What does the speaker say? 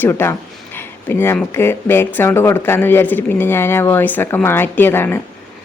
കേട്ടോ. പിന്നെ നമുക്ക് ബാക്ക് സൗണ്ട് കൊടുക്കാമെന്ന് വിചാരിച്ചിട്ട് പിന്നെ ഞാൻ ആ വോയിസൊക്കെ മാറ്റിയതാണ്.